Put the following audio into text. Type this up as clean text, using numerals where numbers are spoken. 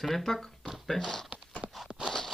Це не так, проте.